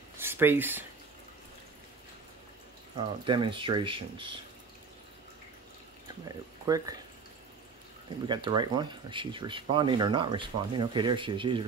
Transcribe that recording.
Space demonstrations. Come here quick. I think we got the right one. She's responding or not responding. Okay, there she is. She's